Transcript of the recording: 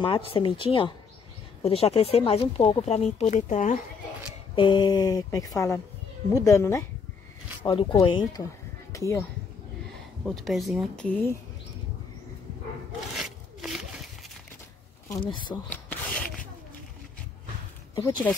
Tomate, sementinha, ó. Vou deixar crescer mais um pouco pra mim poder tá, como é que fala? Mudando, né? Olha o coentro, ó. Aqui, ó. Outro pezinho aqui. Olha só. Eu vou tirar